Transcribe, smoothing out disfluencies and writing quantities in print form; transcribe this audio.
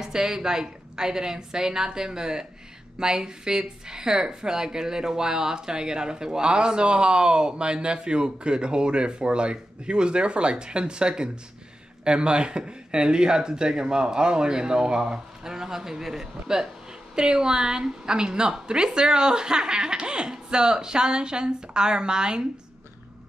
Say like I didn't say nothing, but my feet hurt for like a little while after I get out of the water. I don't know how my nephew could hold it for like, he was there for like 10 seconds, and Lee had to take him out. I don't even know how. I don't know how he did it. But 3-1. I mean, no, 3-0. So challenges are mine.